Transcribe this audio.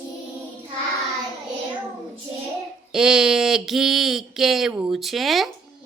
એ ઘી કેવું છે?